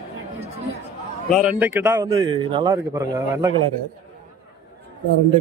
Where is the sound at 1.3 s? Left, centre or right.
Centre.